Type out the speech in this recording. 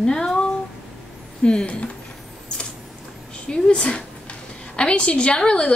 No. Shoes? I mean, she generally